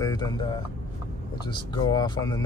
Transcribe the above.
And we'll just go off on the